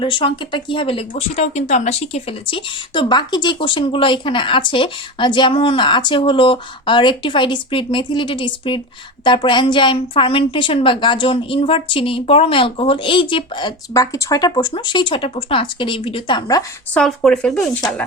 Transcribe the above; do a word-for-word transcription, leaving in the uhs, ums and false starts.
সংকেতটা কীভাবে লিখবো সেটাও কিন্তু আমরা শিখে ফেলেছি। তো বাকি যে কোশ্চেনগুলো এখানে আছে, যেমন আছে হলো rectified spirit, methylated spirit, তারপর এনজাইম, ফার্মেন্টেশন বা গাজন, ইনভার্ট চিনি, পরম অ্যালকোহল, এই যে বাকি ছয়টা প্রশ্ন, সেই ছয়টা প্রশ্ন আজকের এই ভিডিওতে আমরা সলভ করে ফেলবো ইনশাল্লাহ।